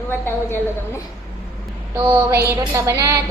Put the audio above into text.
બતાવું ચાલો તમને. તો ભાઈ રોટલા બનાવ્યા.